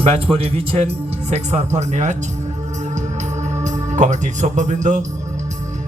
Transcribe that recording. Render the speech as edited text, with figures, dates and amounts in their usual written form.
Batch পরিয়ে দিচ্ছেন শেখ সরফর নিয়াজ, কমিটির সভ্যবৃন্দ।